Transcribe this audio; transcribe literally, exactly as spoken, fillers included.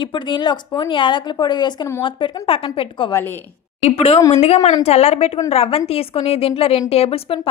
ఇప్పుడు దీనిలో ఒక స్పూన్ యాలకుల పొడి వేసుకుని మూత పెట్టుకుని పక్కన పెట్టుకోవాలి. ఇప్పుడు ముందుగా మనం చల్లారబెట్టుకున్న రవ్వని తీసుకుని దీంట్లో రెండు టేబుల్ స్పూన్.